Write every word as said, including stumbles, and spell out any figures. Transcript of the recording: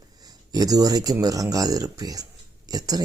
எதுவரைக்கும் இறங்காதிருப்பீர்? எத்தனை.